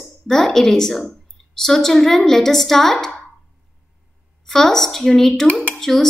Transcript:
the eraser. So children, let us start. First, you need to choose